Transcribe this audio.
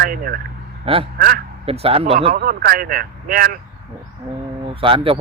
ก่เนี่ยแหละ ฮะ ฮะ เป็นศาลบ่ พ่อเขาส้นไก่เนี่ยแม่น โอ้ ศาลเจ้า